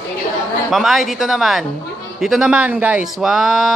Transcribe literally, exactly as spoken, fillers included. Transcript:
Ma'am Ay, dito naman. Dito naman, guys. Wow.